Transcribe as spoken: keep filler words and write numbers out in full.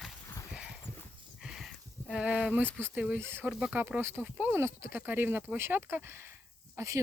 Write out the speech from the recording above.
Е, Ми спустились з горбака просто в поле. У нас тут така рівна площадка. Афіна.